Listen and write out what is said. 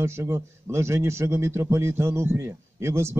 Нашего, Блаженнейшего митрополита Онуфрия, и Господина.